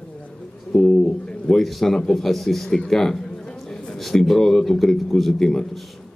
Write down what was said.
Που βοήθησαν αποφασιστικά στην πρόοδο του κρητικού ζητήματος.